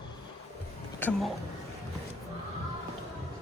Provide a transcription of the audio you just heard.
Come on.